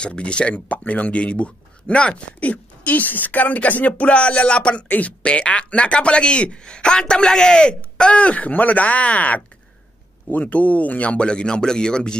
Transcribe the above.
Biji sempak memang dia ini, bu. Nah, ih, sekarang dikasihnya pula lalapan. Ih, PA. Nah, apa lagi? Hantam lagi. Meledak. Untung nambah lagi ya kan biji.